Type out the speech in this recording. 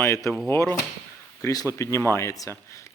Маєте вгору, крісло піднімається.